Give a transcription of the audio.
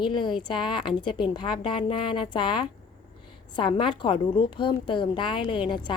นี่เลยจ้า อันนี้จะเป็นภาพด้านหน้านะจ๊ะ สามารถขอดูรูปเพิ่มเติมได้เลยนะจ๊ะ